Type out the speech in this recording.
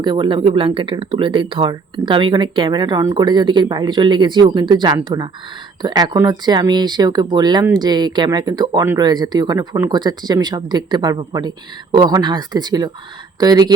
ওকে বললাম কি ব্ল্যাঙ্কেটটা তুলে দেই ধর, কিন্তু আমি এখানে ক্যামেরাটা অন করে যে ওদিকে বাইরে চলে গেছি, ও কিন্তু জানতো না। তো এখন হচ্ছে আমি এসে ওকে বললাম যে ক্যামেরা কিন্তু অন রয়েছে, তুই ওখানে ফোন খোঁচাচ্ছিস, আমি সব দেখতে পারবো পরে। ও এখন হাসতেছিল। তো এদিকে।